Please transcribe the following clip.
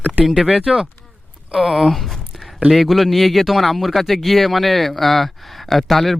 তিনটে পেয়েছো? ও, তাহলে এগুলো নিয়ে গিয়ে তোমার আম্মুর কাছে গিয়ে মানে তালের।